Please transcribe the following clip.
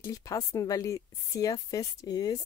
Wirklich passen, weil die sehr fest ist.